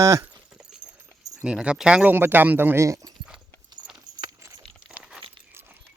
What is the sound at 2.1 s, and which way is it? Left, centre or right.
Speech, right.